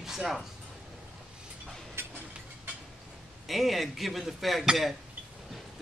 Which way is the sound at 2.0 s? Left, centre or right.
Right.